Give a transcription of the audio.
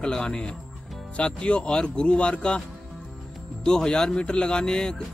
लगाने हैं साथियों, और गुरुवार का 2000 मीटर लगाने हैं।